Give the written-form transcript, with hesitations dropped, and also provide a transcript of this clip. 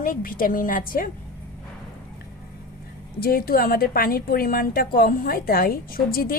অনেক ভিটামিন আছে। যেহেতু আমাদের পানির পরিমাণটা কম হয়, তাই সবজি দিয়ে।